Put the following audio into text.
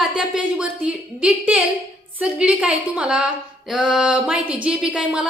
त्या पेजवरती डिटेल सगळी काही तुम्हाला माहिती, जे बी काही मला.